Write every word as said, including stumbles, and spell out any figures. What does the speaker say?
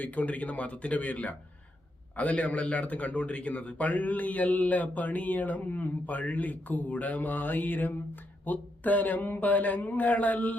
പോയിക്കൊണ്ടിരിക്കുന്ന മതത്തിന്റെ പേരിലാണ്. അതല്ലേ നമ്മളെല്ലായിടത്തും കണ്ടുകൊണ്ടിരിക്കുന്നത്. പള്ളിയല്ല പണിയണം പള്ളിക്കൂടമായിരം, പുത്തനമ്പലങ്ങളല്ല.